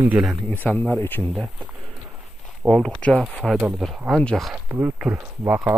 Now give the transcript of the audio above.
Gelen insanlar için de oldukça faydalıdır. Ancak bu tür vaka.